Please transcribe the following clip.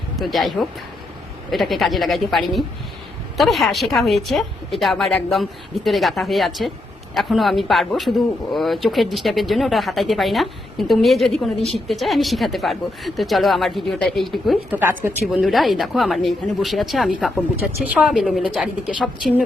তো যাই হোক, এটাকে কাজে লাগাইতে পারিনি। তবে হ্যাঁ, শেখা হয়েছে, এটা আমার একদম ভিতরে গাঁথা হয়ে আছে, এখনো আমি পারবো। শুধু চোখের ডিস্টার্বের জন্য ওটা হাতাইতে পারি না, কিন্তু মেয়ে যদি কোনোদিন শিখতে চায় আমি শিখাতে পারবো। তো চলো, আমার ভিডিওটা এইটুকুই। তো কাজ করছি বন্ধুরা, এই দেখো আমার মেয়ে এখানে বসে আছে, আমি কাপড় গুছাচ্ছি, সব এলোমেলো চারিদিকে, সব ছিন্ন।